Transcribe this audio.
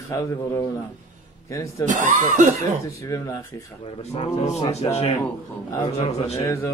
זה בורא עולם. כן, השם תשיבם לאחיך.